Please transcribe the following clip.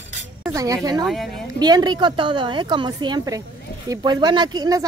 Doña Geno, bien rico todo, como siempre. Y pues bueno, aquí nos